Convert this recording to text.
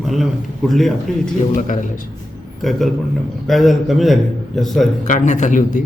मला नाही माहिती कुठली आपली इथली. येवला कार्यालयाची. काय कल्पना नाही मला. काय झालं, कमी झाली, जास्त झाली? काढण्यात आली होती.